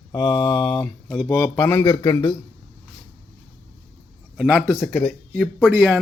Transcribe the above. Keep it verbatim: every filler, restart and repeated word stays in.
அது போக பனங்கற்கண்டு, நாட்டு சர்க்கரை, இப்படியான.